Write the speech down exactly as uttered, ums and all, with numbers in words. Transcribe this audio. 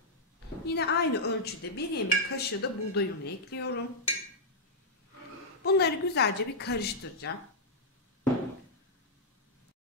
Yine aynı ölçüde bir yemek kaşığı da buğday unu ekliyorum. Bunları güzelce bir karıştıracağım.